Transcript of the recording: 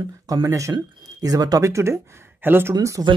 Combination is our topic today. Hello students, welcome.